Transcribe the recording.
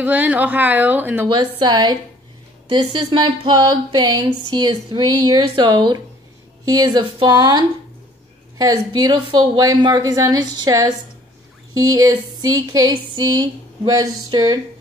Cleveland, Ohio, in the West Side. This is my pug, Banks. He is 3 years old. He is a fawn, has beautiful white markings on his chest. He is CKC registered.